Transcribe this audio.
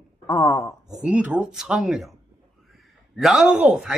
哦，红头苍蝇，然后才。